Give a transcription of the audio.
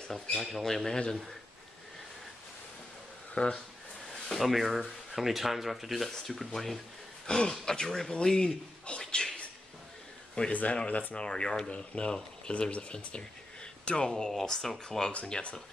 Myself, I can only imagine. Huh? A mirror. How many times do I have to do that stupid wave? A trampoline! Holy jeez. Wait, is that our, that's not our yard though. No, because there's a fence there. Oh, so close and yet so.